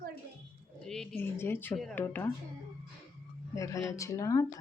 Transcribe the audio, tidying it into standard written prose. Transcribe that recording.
এই যে ছোট্টটা দেখা যাচ্ছিল না।